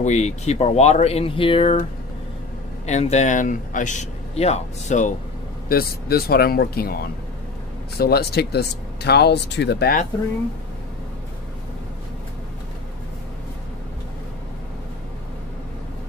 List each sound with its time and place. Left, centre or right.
0.0 s speech: left
2.9 s speech: left